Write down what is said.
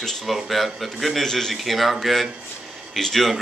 Just a little bit, but the good news is he came out good. He's doing